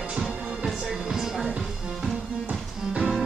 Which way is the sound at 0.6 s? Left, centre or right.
Centre.